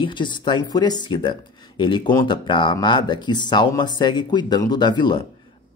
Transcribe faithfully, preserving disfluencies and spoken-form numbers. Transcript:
Mirtes está enfurecida. Ele conta para a amada que Salma segue cuidando da vilã.